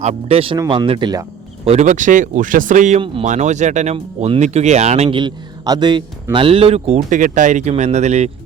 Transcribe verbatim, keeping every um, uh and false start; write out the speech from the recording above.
അപ്ഡേഷനും വന്നിട്ടില്ല. ഒരുപക്ഷെ ഉഷശ്രീയും മനോജേട്ടനും ഒന്നിക്കുകയാണെങ്കിൽ അത് നല്ലൊരു കൂട്ടുകെട്ടായിരിക്കും എന്നതിൽ.